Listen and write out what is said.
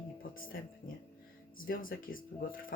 i podstępnie. Związek jest długotrwały.